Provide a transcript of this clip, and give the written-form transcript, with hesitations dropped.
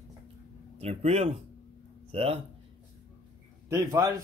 Tranquilo? Certo? Tem vários.